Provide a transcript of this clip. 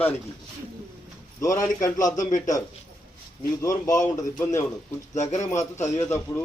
దూరానికి కంట్లో అద్దం పెట్టారు, మీకు దూరం బాగుంటుంది, ఇబ్బంది ఏమి ఉండదు. కొంచెం దగ్గర మాత్రం చదివేటప్పుడు.